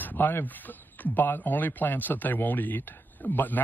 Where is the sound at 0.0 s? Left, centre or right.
Left.